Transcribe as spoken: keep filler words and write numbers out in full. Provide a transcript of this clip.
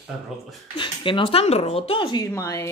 Están rotos. Que no están rotos, Ismael.